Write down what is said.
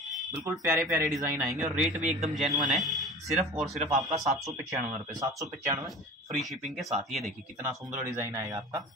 बिल्कुल प्यारे प्यारे डिजाइन आएंगे और रेट भी एकदम जेन्युइन है, सिर्फ और सिर्फ आपका 795 रुपए, 795 फ्री शिपिंग के साथ। ये देखिए कितना सुंदर डिजाइन आएगा आपका।